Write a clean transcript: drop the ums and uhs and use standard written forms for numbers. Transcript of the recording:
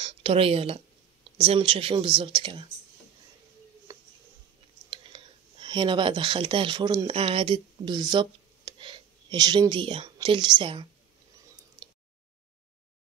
طرية، لا زي ما أنتم شايفين بالظبط كده. هنا بقى دخلتها الفرن، قعدت بالظبط 20 دقيقة، تلت ساعة.